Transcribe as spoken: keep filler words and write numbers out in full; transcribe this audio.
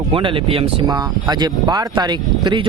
ગોંડલ એપીએમસીમાં આજે બાર તારીખ ત્રીજો.